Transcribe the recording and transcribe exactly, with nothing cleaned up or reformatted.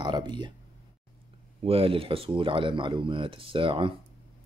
العربية. وللحصول على معلومات الساعة.